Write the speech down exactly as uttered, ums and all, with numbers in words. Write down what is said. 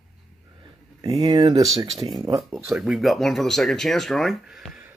And a sixteen. Well, looks like we've got one for the second chance drawing.